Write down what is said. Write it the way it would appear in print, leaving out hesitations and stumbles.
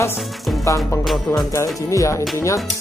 Tentang pengkerudungan kayak gini ya, intinya.